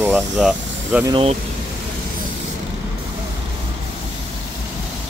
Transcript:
Za minutu.